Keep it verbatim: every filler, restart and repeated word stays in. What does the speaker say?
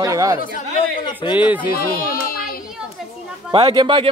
Llegar. Sí, sí, sí. Vaya, ¿quién va? ¿Quién